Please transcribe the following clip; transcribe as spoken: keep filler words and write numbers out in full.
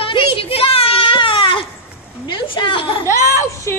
As you can see, no shoes on. No shoes.